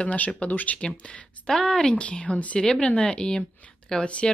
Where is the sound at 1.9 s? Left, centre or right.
Left.